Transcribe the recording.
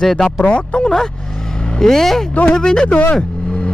Dizer, da Procton, né? E do revendedor.